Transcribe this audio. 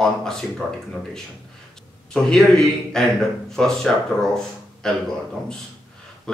On asymptotic notation. So here we end first chapter of algorithms.